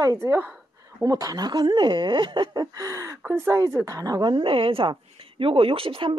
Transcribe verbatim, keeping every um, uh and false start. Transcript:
사이즈요? 어머, 다 나갔네. 큰 사이즈 다 나갔네. 자, 요거 육십삼 번.